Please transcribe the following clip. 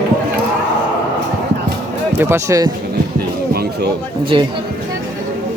এপাশে মাংস। যে।